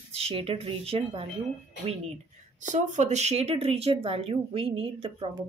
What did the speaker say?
Shaded region value we need. So for the shaded region value, we need the probability.